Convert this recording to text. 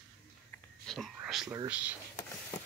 Some wrestlers.